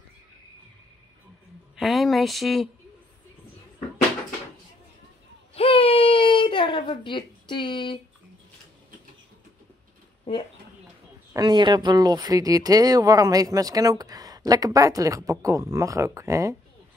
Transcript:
Hey meisje. Hey, daar hebben we Beauty. Ja. En hier hebben we Lovely die het heel warm heeft. Maar ze kan ook lekker buiten liggen op het balkon. Mag ook, hè?